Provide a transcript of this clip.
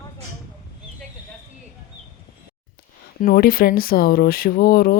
ನೋಡಿ ಫ್ರೆಂಡ್ಸ್, ಅವರು ಶಿವು ಅವರು.